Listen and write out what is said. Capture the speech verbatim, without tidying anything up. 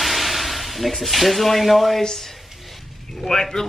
It makes a sizzling noise. You wipe your